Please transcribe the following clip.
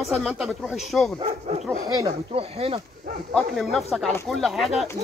مثلا ما انت بتروح الشغل، بتروح هنا بتروح هنا، بتأقلم نفسك على كل حاجة.